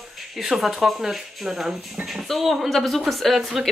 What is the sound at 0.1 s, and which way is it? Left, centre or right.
Speech, centre.